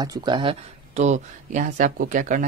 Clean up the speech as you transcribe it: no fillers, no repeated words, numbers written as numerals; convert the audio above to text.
आ चुका है। तो यहाँ से आपको क्या करना।